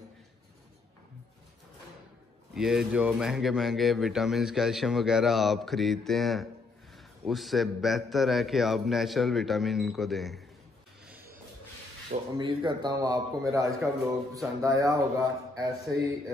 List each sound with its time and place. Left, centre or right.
2.5 s speech: centre
12.1 s a man's voice: centre